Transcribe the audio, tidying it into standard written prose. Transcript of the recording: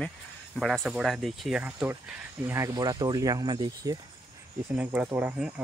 बड़ा सा बोड़ा है, देखिए यहाँ एक बोड़ा तोड़ लिया हूँ मैं, देखिए इसमें एक बोड़ा तोड़ा हूँ।